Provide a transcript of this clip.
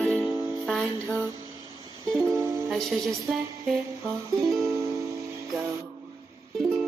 Find hope. I should just let it all go.